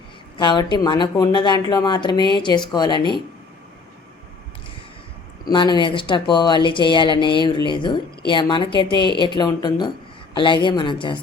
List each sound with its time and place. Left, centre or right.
0.3 s speech: centre
5.5 s speech: centre